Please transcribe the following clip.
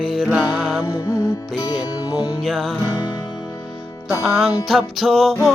ลาหมุนเปลี่ยนมงยาม ต่างทับถ